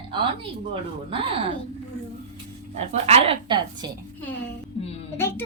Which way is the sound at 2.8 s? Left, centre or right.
Right.